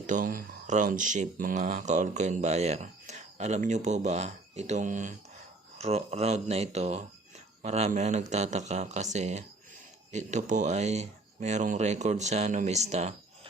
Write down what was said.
Itong round shape, mga ka-altcoin buyer. Alam nyo po ba, itong round na ito, marami ang nagtataka kasi ito po ay merong record sa Numista.